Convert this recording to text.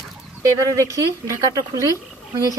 এবারে দেখি ঢাকাটা খুলি হয়েছে।